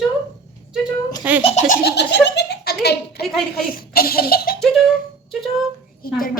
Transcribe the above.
Chuchu. Khai, khai, khai, khai, khai. Chuchu, chuchu.